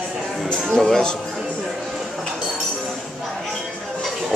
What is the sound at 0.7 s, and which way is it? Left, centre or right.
Speech, centre.